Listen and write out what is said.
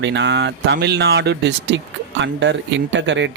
அப்படின்னா Tamil Nadu district under integrated.